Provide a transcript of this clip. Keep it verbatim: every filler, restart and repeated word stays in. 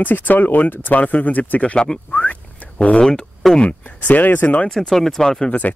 Zoll und zweihundertfünfundsiebziger Schlappen rundum. Serie sind neunzehn Zoll mit zweihundertfünfundsechzig.